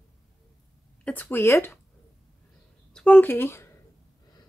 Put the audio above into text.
It's weird. It's wonky.